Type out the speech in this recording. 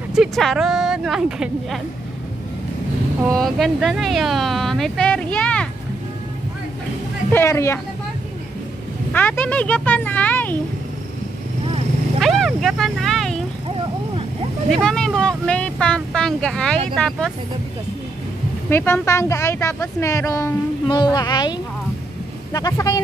Chicharon, mga ganyan. Oh, ganda na yun. May perya. Perya. Ate, may gapan ay. Ayan, gapan ay. Ay, oo nga. Di ba may Pampanga ay, tapos may Pampanga ay, tapos merong MOA ay. Oo. Nakasakay.